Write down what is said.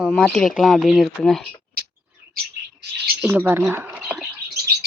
மாற்றி வைக்கலாம் அப்படின்னு இருக்குங்க. இங்கே பாருங்கள்.